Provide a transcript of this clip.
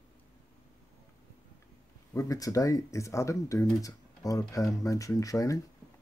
With me today is Adam doing his Beaurepaire mentoring training.